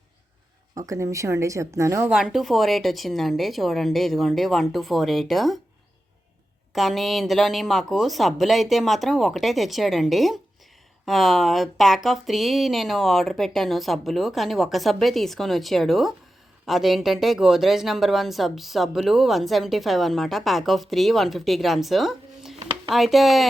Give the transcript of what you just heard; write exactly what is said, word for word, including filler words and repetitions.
ఒక నిమిషం అండి, చెప్తున్నాను. One two four eight వచ్చిందండి. చూడండి, ఇదిగోండి, one two four eight. కానీ ఇందులోని మాకు సబ్బులు అయితే మాత్రం ఒకటే తెచ్చాడండి. Pack of three నేను ఆర్డర్ పెట్టాను సబ్బులు, కానీ ఒక సబ్బే తీసుకొని వచ్చాడు. అదేంటంటే గోద్రేజ్ number one sub సబ్బులు one seventy five అనమాట, pack of three, one fifty grams అయితే.